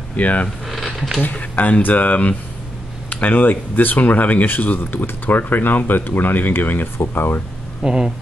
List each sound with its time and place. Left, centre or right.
0.1 s speech: left
0.7 s a sound: centre
1.4 s speech: left
7.2 s speech: left
7.8 s speech: centre